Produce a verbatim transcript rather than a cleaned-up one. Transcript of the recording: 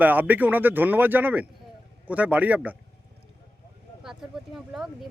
আপনি কি ওনাদের ধন্যবাদ জানাবেন? হ্যাঁ। কোথায় বাড়ি আপনার? পাথর প্রতিমা ব্লক।